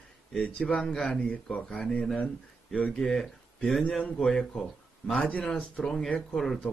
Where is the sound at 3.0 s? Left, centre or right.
Centre.